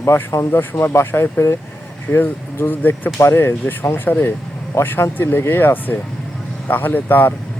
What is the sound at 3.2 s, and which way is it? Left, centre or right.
Speech, left.